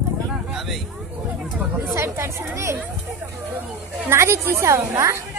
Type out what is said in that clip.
ఈ సైడ్ తడిసింది. నాది తీసావమ్మా?